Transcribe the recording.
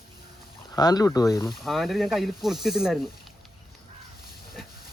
Handle വിട്ടു പോയിരുന്നു. Handle ഞാൻ കയ്യിൽ കൊളുത്തിട്ടില്ലായിരുന്നു.